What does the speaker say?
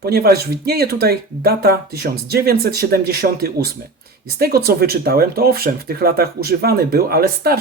Ponieważ widnieje tutaj data 1978. I z tego, co wyczytałem, to owszem, w tych latach używany był, ale starszy.